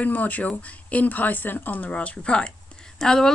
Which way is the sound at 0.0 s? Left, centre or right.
Left.